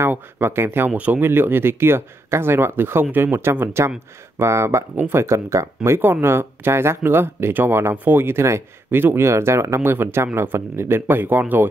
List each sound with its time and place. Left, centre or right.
0.0 s speech: right
0.9 s speech: right
1.2 s speech: right
5.9 s speech: right